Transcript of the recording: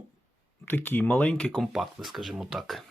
Такий маленький, компактний, скажімо так.